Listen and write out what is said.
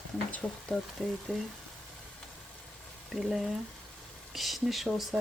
Çox dadlı idi. Belə kişniş olsaydı.